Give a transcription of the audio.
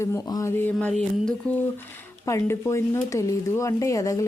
అది మరి ఎందుకు పండిపోయిందో తెలీదు, అంటే ఎదగలేదు.